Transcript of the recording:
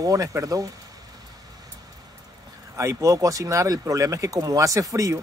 Fogones, perdón. Ahí puedo cocinar. El problema es que como hace frío,